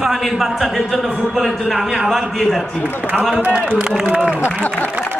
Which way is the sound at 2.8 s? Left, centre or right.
Right.